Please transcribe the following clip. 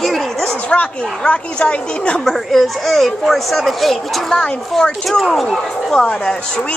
Cutie, this is Rocky. Rocky's ID number is A4782942. What a sweet.